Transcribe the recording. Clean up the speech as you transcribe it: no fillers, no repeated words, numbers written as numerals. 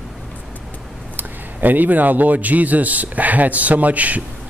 And even our Lord Jesus had so much